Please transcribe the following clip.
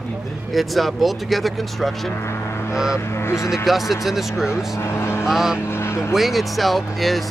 It's bolt together construction, using the gussets and the screws. The wing itself is